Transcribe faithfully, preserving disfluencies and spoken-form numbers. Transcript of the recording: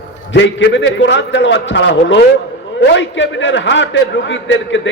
যেই কেবিনে কোরআন তেলাওয়াত ছাড়া হলো, ওই কেবিনের হার্টের রোগীদেরকে।